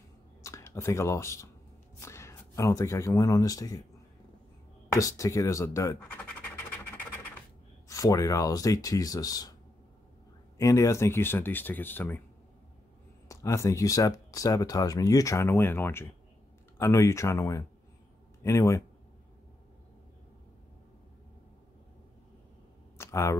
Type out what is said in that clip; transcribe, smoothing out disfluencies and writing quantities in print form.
I think I lost. I don't think I can win on this ticket. This ticket is a dud. $40. They tease us. Andy, I think you sent these tickets to me. I think you sabotaged me. You're trying to win, aren't you? I know you're trying to win. Anyway, I